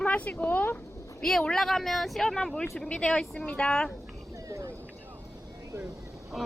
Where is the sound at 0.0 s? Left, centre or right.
Left.